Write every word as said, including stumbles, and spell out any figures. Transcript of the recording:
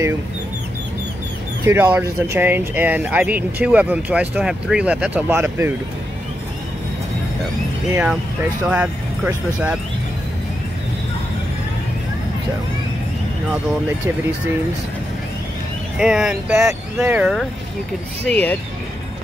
Two dollars and some change, and I've eaten two of them, so I still have three left. That's a lot of food. So, yeah, they still have Christmas up. So, and all the little nativity scenes. And back there, you can see it.